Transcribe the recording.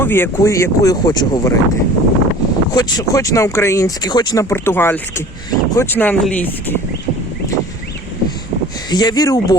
Якою хочу говорити. Хоч на українській, хоч на португальській, хоч на англійській. Я вірю в Бога.